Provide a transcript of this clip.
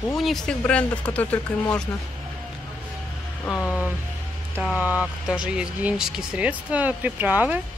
Шампуни всех брендов, которые только и можно. Так, даже есть гигиенические средства, приправы.